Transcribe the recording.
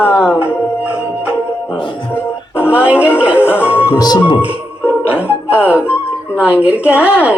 நான் இங்க இருக்கேன். Koysun mu? நான் இங்க இருக்கேன்.